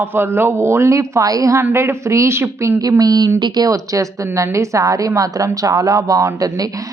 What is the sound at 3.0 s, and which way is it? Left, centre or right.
Speech, right.